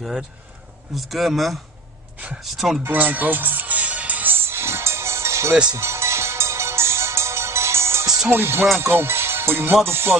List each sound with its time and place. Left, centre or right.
0.9 s speech: centre
2.8 s music: right
8.7 s speech: right
9.8 s music: right